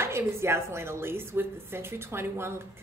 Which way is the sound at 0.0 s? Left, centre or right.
Right.